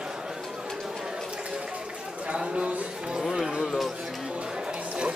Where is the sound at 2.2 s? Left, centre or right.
Right.